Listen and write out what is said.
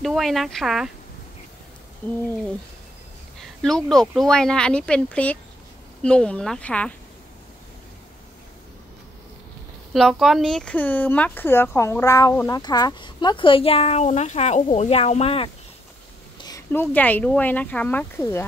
ด้วยนะคะ ลูกดกด้วยนะอันนี้เป็นพริก หนุ่มนะคะ แล้วก็นี่คือมะเขือของเรานะคะมะเขือยาวนะคะโอ้โหยาวมาก ลูกใหญ่ด้วยนะคะมะเขือ